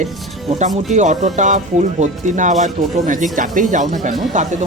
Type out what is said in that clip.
মোটামুটি অটোটা ফুল ভর্তি না বা টোটো ম্যাজিক যাতেই যাও না কেন, তাতে।